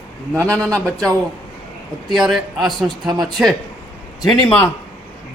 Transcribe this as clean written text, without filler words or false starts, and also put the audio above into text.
નાના નાના બચ્ચાઓ અત્યારે આ સંસ્થામાં છે, જેની માં.